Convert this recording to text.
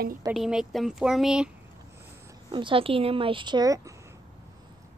Anybody make them for me. I'm tucking in my shirt.